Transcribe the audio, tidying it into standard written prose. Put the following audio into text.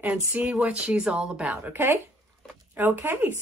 and see what she's all about, okay? Okay,